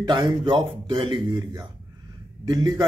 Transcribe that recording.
Times of Delhi area, Delhi का।